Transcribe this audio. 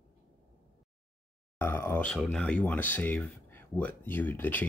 Also, now you want to save the change.